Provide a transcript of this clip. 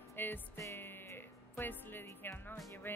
Pues le dijeron, no, lleve.